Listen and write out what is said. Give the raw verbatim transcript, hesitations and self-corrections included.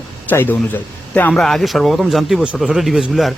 চাহিদা অনুযায়ী। তাই আমরা আগে সর্বপ্রথম জানতে হবে ছোটো ছোটো ডিভাইসগুলোর।